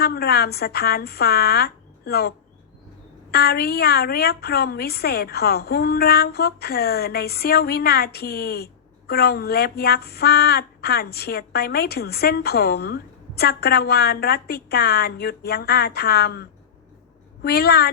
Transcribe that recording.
ำรามสถานฟ้า หลบ อาริยาเรียกพรหมวิเศษห่อหุ้มร่างพวกเธอในเสี้ยววินาที กรงเล็บยักษ์ฟาดผ่านเฉียดไปไม่ถึงเส้นผม จักรวาลรัตติกาลหยุดยั้งอาธรรม วิลา